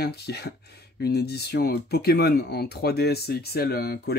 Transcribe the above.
Qui a une édition Pokémon en 3DS XL.